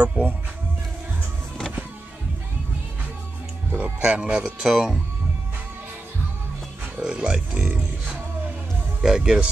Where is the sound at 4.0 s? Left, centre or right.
Right.